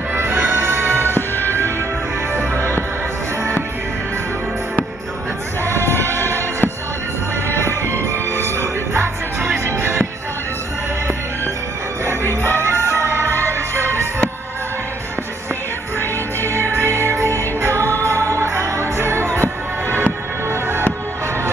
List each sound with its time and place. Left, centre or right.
0.1 s music: right
1.1 s music: left
5.8 s music: left
7.5 s music: right
12.5 s music: right
16.0 s music: left
16.7 s music: right